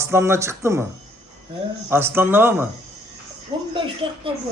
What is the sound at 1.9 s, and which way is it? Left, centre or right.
Speech, centre.